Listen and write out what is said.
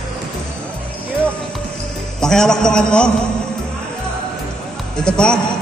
Pakihawak ng ano mo. Ito pa.